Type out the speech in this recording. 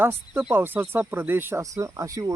जास्त पावसाचा प्रदेश अशी.